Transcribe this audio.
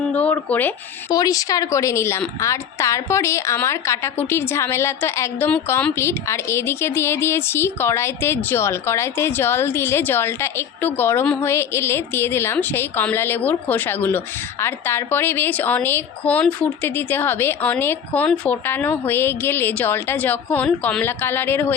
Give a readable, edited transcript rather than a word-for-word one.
সুন্দর করে পরিষ্কার করে নিলাম। আর তারপরে আমার কাটাকুটির ঝামেলা তো একদম কমপ্লিট। আর এদিকে দিয়ে দিয়েছি কড়াইতে জল। কড়াইতে জল দিলে জলটা একটু গরম হয়ে এলে দিয়ে দিলাম সেই কমলা লেবুর খোসাগুলো। আর তারপরে বেশ অনেকক্ষণ ফুটতে দিতে হবে। অনেকক্ষণ ফোটানো হয়ে গেলে জলটা যখন কমলা কালারের হয়ে